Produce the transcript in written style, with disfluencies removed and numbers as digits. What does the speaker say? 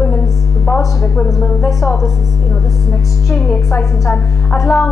The Bolshevik women's movement, they saw this as, you know, this is an extremely exciting time. At long